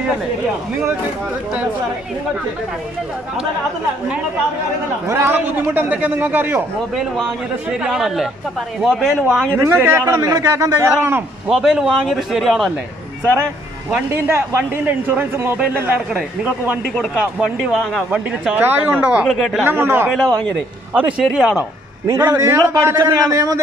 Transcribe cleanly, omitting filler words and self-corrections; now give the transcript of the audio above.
നിങ്ങൾ ഒരാളെ ബുദ്ധിമുട്ട് എന്തൊക്കെയാ നിങ്ങൾക്ക് അറിയോ? മൊബൈൽ വാങ്ങിയത് ശരിയാണോ അല്ലേ? മൊബൈൽ വാങ്ങിയത് ശരിയാണോ? നിങ്ങൾ കേൾക്കണം, നിങ്ങൾ കേൾക്കാൻ തയ്യാറാണോ? മൊബൈൽ വാങ്ങിയത് ശരിയാണോ അല്ലേ സാറേ? വണ്ടീന്റെ ഇൻഷുറൻസ് മൊബൈലിലല്ല ഇറക്കണേ. നിങ്ങൾക്ക് വണ്ടി കൊടുക്കാം, വണ്ടി വാങ്ങാം, വണ്ടിയിൽ ചാവി കൊണ്ടുപോവാം. നിങ്ങൾ കേട്ടില്ല? എല്ലാം കൊണ്ടുപോവാം. മൊബൈലാ വാങ്ങിയത്, അത് ശരിയാണോ? നിങ്ങൾ പഠിച്ച നിയമം.